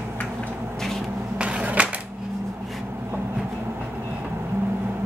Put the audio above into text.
(no speech)